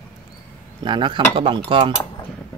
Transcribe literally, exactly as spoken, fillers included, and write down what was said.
Là nó không có bồng con.